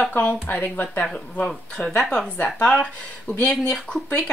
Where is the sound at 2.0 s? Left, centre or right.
Centre.